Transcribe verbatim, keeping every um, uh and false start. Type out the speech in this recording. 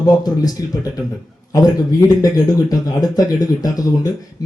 ഗുണഭോക്തൃ ലിസ്റ്റിൽപ്പെട്ടിട്ടുണ്ട്. അവർക്ക് വീടിന്റെ ഗഡു കിട്ടാത്ത, അടുത്ത ഗഡു കിട്ടാത്തത് കൊണ്ട്.